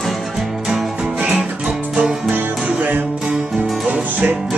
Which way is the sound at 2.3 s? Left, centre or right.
Right.